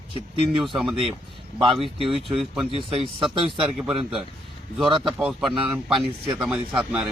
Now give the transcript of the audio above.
3 दिवसामध्ये 22, 23, 24, 25, 26, 27 तारखेपर्यंत जोराचा पाऊस पडणार आणि पाणी शेतामध्ये साचणार आहे.